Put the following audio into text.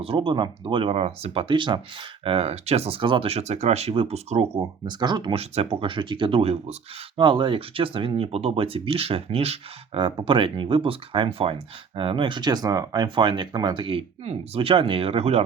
Зроблена, доволі вона симпатична. Чесно сказати, що це кращий випуск року, не скажу, тому що це поки що тільки другий випуск. Ну, але, якщо чесно, він мені подобається більше, ніж попередній випуск I'm Fine. Ну, якщо чесно, I'm Fine, як на мене, такий, ну, звичайний регулярний.